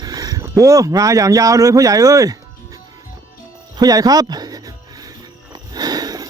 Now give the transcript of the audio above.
โอ้งาอย่างยาวเลยพ่อใหญ่เอ้ย พ่อใหญ่ครับ